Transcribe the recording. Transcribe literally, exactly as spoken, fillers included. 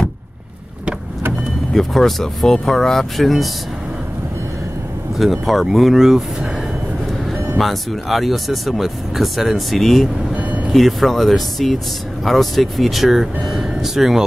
You of course have full power options, including the power moonroof, Monsoon audio system with cassette and C D, heated front leather seats, auto stick feature, steering wheel.